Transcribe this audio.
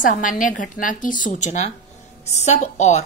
सामान्य घटना की सूचना सब और।